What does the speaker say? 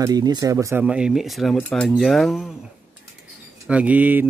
Hari ini saya bersama Emi si rambut panjang lagi.